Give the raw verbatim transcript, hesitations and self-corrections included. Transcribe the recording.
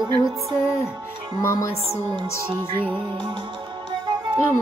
Mamă sunt și eu. La